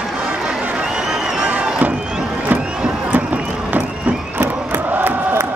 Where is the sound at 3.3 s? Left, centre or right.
Right.